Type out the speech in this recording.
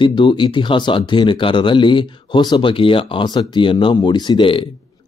ಇತಿಹಾಸ ಅಧ್ಯಯನಕಾರರಲ್ಲಿ ಹೊಸ ಬಗೆಯ ಆಸಕ್ತಿಯನ್ನ ಮೂಡಿಸಿದೆ.